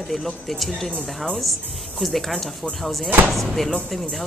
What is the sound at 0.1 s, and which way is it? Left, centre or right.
A woman's voice, centre.